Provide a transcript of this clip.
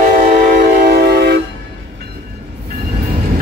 (no speech)